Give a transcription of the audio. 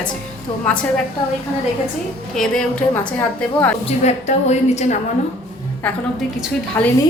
তো মাছের ব্যাগটা ওইখানে রেখেছি, খেয়ে দিয়ে উঠে মাছে হাত দেবো। আর সবজির ব্যাগটাও ওই নিচে নামানো, এখন অবধি কিছুই ঢালিনি।